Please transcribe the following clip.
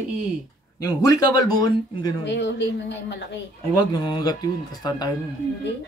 Eh. Yung huli ka balbon, yung ganun. Hindi, huli mo nga yung malaki. Ay wag, nangangagat yun. Kastahan tayo nun. Hindi.